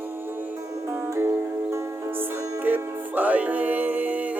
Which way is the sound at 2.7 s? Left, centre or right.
Right.